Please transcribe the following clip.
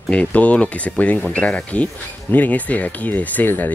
Todo lo que se puede encontrar aquí. Miren este de aquí de Zelda.